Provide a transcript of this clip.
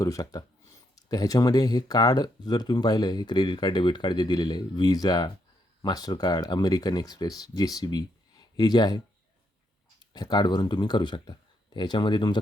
करू शकता. तर ह्याच्यामध्ये हे कार्ड जर तुम्ही पाहिलं, हे credit card, debit card जे दिलेलं आहे, visa, master card, American express, JCB, हे जे आहे ह्या कार्डवरून तुम्ही करू शकता. तर ह्याच्यामध्ये तुमचं.